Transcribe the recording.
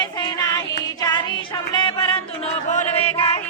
नाही, चारी श्रमले परंतु न बोलवे काही.